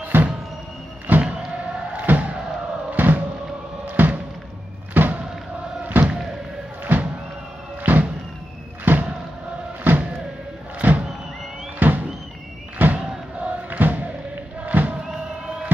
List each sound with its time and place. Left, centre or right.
0.0 s music: right
1.1 s a sound: right
2.0 s music: right
3.9 s slam: right
5.9 s a sound: right
6.8 s music: right
8.9 s vehicle: right
9.9 s music: right
11.8 s a sound: right
13.4 s crowd: right
14.6 s music: right